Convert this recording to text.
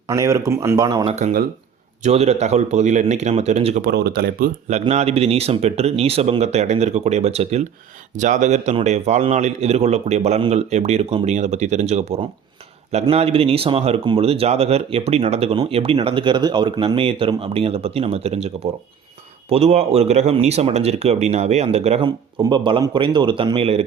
அனைவருக்கும் அன்பான வணக்கங்கள். ஜோதிட தகவல் பகுதியில் இன்றைக்கி நம்ம தெரிஞ்சுக்க போகிற ஒரு தலைப்பு, லக்னாதிபதி நீசம் பெற்று நீசபங்கத்தை அடைந்திருக்கக்கூடிய பட்சத்தில் ஜாதகர் தன்னுடைய வாழ்நாளில் எதிர்கொள்ளக்கூடிய பலன்கள் எப்படி இருக்கும் அப்படிங்கிறத பற்றி தெரிஞ்சுக்க போகிறோம். லக்னாதிபதி நீசமாக இருக்கும் பொழுது ஜாதகர் எப்படி நடந்துக்கணும், எப்படி நடந்துக்கிறது அவருக்கு நன்மையை தரும் அப்படிங்கிறத பற்றி நம்ம தெரிஞ்சுக்க போகிறோம். பொதுவாக ஒரு கிரகம் நீசம் அடைஞ்சிருக்கு அப்படின்னாவே அந்த கிரகம் ரொம்ப பலம் குறைந்த ஒரு தன்மையில்.